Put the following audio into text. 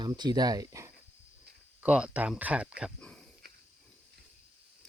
น้ำที่ได้ ก็ตามคาดครับ